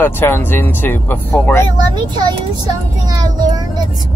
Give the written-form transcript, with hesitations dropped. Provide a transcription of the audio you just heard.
Turns into before it. Wait, let me tell you something I learned at school.